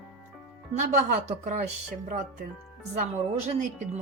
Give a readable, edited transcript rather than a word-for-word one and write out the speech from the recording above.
Набагато краще брати заморожений.